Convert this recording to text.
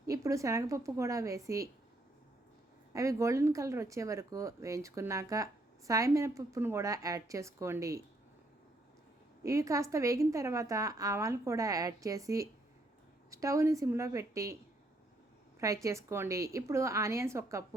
ఇప్పుడు శనగపప్పు కూడా వేసి అవి గోల్డెన్ కలర్ వచ్చే వరకు వేయించుకున్నాక సాయి మినపప్పును కూడా యాడ్ చేసుకోండి. ఇవి కాస్త వేగిన తర్వాత ఆవాలు కూడా యాడ్ చేసి స్టవ్ని సిమ్లో పెట్టి ఫ్రై చేసుకోండి. ఇప్పుడు ఆనియన్స్ ఒక కప్పు.